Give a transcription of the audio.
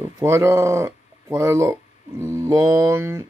Quite a long.